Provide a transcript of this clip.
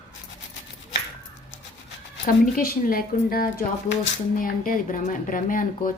Communication లేకుండా job వస్తుంది అంటే అది భ్రమే అనుకోవచ్చు.